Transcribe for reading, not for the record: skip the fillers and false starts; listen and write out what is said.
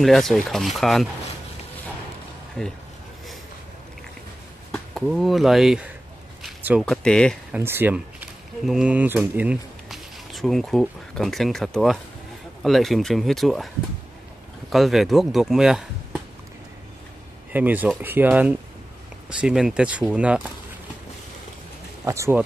Leh a sawi kham khan hei khulai choka te an siam hnung zawn in chhung khu kan thleng thla tawh a, a laih hrim hrim hi chu a kal ve duak duak mai a, hemi zawh hian cement te chhuna a chhuat.